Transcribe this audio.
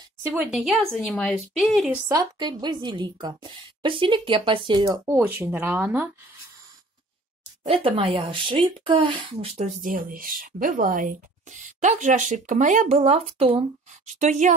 Сегодня я занимаюсь пересадкой базилика. Базилик я посеяла очень рано. Это моя ошибка. Ну что сделаешь, бывает. Также ошибка моя была в том, что я